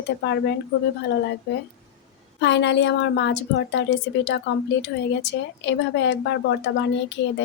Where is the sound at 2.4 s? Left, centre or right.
Left.